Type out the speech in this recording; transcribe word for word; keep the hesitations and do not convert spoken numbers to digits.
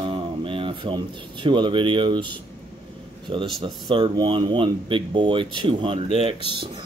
Oh man, I filmed two other videos. So this is the third one, one big boy, two hundred X.